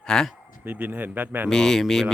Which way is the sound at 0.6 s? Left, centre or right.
Right.